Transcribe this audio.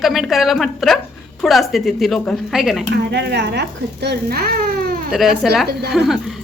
Comment करायला मात्र पुढं असते ती ती लोक, आहे का नाही? आरा रारा खतरनाक. तर चला.